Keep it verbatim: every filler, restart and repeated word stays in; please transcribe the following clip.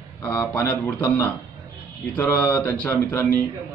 अ, पाण्यात बुडताना इतर त्यांच्या मित्रांनी.